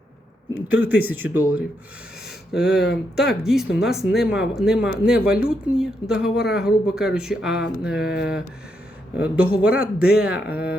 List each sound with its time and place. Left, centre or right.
0.7 s speech: centre
2.7 s speech: left
3.2 s speech: centre